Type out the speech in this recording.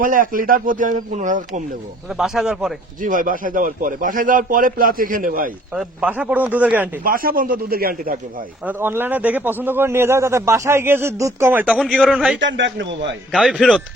হলে 1 লিটার প্রতি আমি 15,000 কম নেবো। তাহলে বাসায় যাওয়ার পরে? জি ভাই, বাসায় যাওয়ার পরে প্লাস এখানে ভাই। তাহলে বাসা পর্যন্ত দুধের গ্যারান্টি? বাসা পর্যন্ত দুধের গ্যারান্টি থাকবে ভাই। অর্থাৎ অনলাইনে দেখে পছন্দ করে নিয়ে যাবে, তাতে বাসায় গিয়ে যদি দুধ কমায় তখন কি করবেন ভাই? রিটার্ন ব্যাক নেবো ভাই। গাড়ি ফেরত।